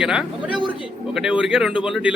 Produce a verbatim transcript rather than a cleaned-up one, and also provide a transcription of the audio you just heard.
ఓకేనా? ఒకటే ఊరికి. ఒకటే ఊరికే రెండు బండ్లు.